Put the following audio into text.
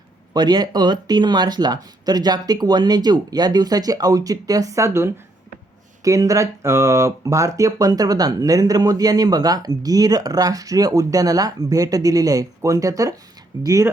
पर्याय अ 3 मार्चला. तर जागतिक वन्यजीव या दिवसाचे औचित्य साधून भारतीय पंतप्रधान नरेंद्र मोदी यांनी बघा गीर राष्ट्रीय उद्यानाला भेट दिलेली आहे. कोणत्या? तर गीर.